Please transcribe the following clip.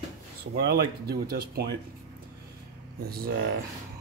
So what I like to do at this point is